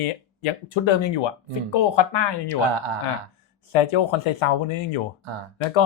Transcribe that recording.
ยังชุดเดิมยังอยู่อะฟิโก้คอสต้ายังอยู่อะ แซร์จิโอคอนเซเซาพวกนี้ยังอยู่ แล้วก็